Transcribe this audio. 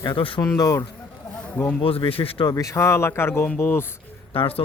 এত সুন্দর গম্বুজ বিশিষ্ট বিশাল আকার গম্বুজ, তার।